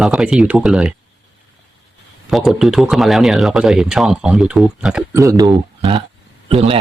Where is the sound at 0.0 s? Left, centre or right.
Centre.